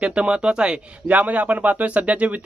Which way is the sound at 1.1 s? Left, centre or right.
Right.